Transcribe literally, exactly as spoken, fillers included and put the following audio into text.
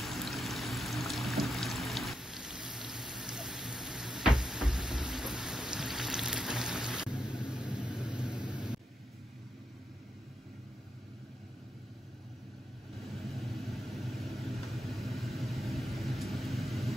(no speech)